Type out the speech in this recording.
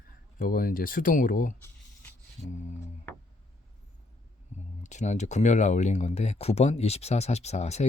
요거는 이제 수동으로 지난주 금요일날 올린 건데 9번, 24, 44 세.